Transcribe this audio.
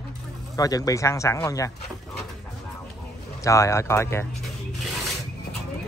Coi chuẩn bị khăn sẵn luôn nha. Trời ơi coi kìa.